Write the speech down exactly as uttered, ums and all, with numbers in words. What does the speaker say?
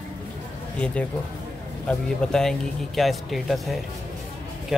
ये देखो, अब ये बताएंगी कि क्या स्टेटस है। क्या।